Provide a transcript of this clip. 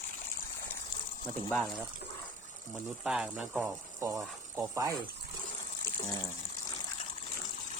มาถึงบ้านแล้วครับ มนุษย์ป้ากำลังก่อไฟ